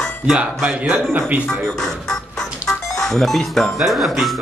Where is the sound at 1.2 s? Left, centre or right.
Right.